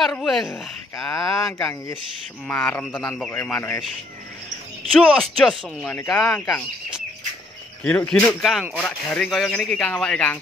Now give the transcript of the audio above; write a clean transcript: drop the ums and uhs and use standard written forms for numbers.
Wel, Kang, Kang, yes, marem tenan pokoknya manuk es. Jos jos semua nih, Kang, Kang. Ginuk-ginuk, Kang, ora garing kaya ngene iki, Kang, awake, Kang.